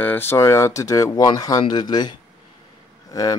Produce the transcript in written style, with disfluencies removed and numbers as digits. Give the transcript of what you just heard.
Sorry, I had to do it one-handedly.